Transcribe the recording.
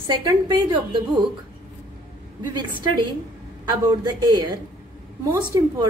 Second page of the book, we will study about the air. Most important.